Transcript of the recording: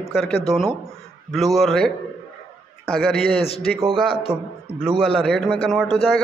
करके दोनों ब्लू और रेड, अगर ये एसिडिक होगा तो ब्लू वाला रेड में कन्वर्ट हो जाएगा।